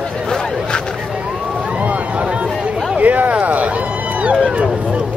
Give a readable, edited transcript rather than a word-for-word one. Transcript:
Yeah.